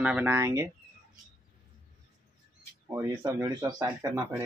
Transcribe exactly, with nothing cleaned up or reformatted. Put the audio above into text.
खाना बनाएंगे और ये सब जोड़ी सब साइड करना पड़ेगा।